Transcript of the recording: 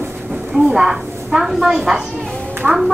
次は三枚橋。